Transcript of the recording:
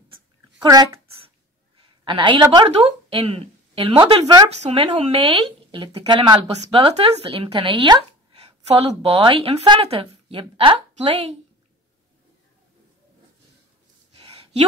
Correct. أنا قايلة برضو إن ال modal verbs ومنهم may اللي بتتكلم على possibilities، الإمكانية، followed by infinitive، يبقى play. You.